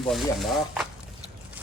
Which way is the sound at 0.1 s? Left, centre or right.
Centre.